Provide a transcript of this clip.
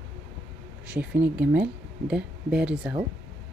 شايفين الجمال ده بارز اهو.